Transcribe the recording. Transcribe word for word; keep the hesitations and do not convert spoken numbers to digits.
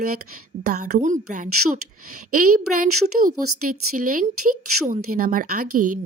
এক দারুণ brand shoot. এই ব্র্যান্ড শ্যুটে উপস্থিত ছিলেন ঠিক সন্ধে নামার আগে।